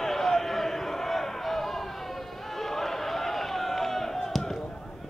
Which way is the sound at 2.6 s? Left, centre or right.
Centre.